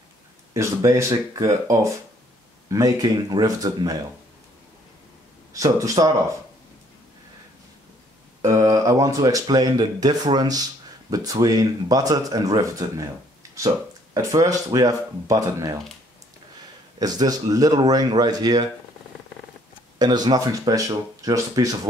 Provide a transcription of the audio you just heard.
Is the basic of making riveted mail. So to start off, I want to explain the difference between butted and riveted mail. So at first we have butted mail. It's this little ring right here, and it's nothing special, just a piece of